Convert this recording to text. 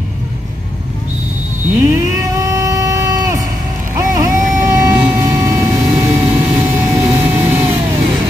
Yes!